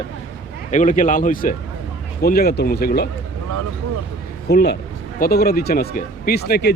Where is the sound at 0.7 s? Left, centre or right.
Left.